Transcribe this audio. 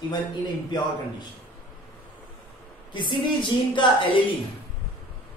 even in impure condition. किसी भी gene का एलील।